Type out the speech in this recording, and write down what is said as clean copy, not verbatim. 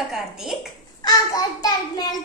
Karthik.